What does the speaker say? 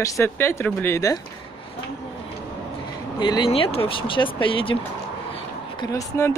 65 рублей, да? Или нет? В общем, сейчас поедем в Краснодар.